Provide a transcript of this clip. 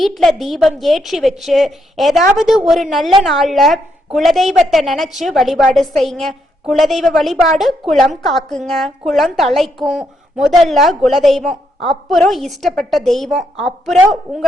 வீட்டில் தீபம் ஏற்றி வச்சு ஏதாவது ஒரு நல்ல நாள்ல குலதெய்வத்தை நினைச்சு வழிபாடு செய்யுங்க. குலதெய்வ வழிபாடு குலம் காக்குங்க, குலம் தலைக்கும். முதல்ல குலதெய்வம், அப்புறம் இஷ்டப்பட்ட தெய்வம், அப்புறம் உங்க.